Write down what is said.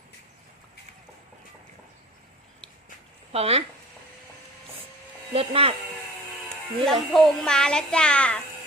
พอไหม เลิศมาก นี่เลย ลำโพงมาแล้วจ้า